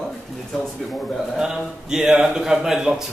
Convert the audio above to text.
Can you tell us a bit more about that? Yeah, look, I've made lots of